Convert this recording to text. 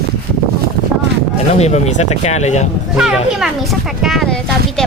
แต่น้องพิมพ์บ่มีสักตะกร้าเลยเจ้า ใช่ น้องพิมพ์บ่มีสักตะกร้าเลยเจ้า มีแต่